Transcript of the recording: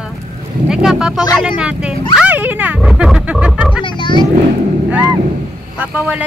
Teka, papawalan natin. Ay, ayun na. Papawalan.